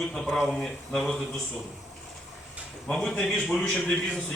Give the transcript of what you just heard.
Направлені на розгляд до суду. Мабуть, найбільш болючим для бізнесу.